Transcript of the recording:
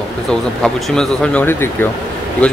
그래서 우선 밥을 주면서 설명을 해드릴게요. 이거.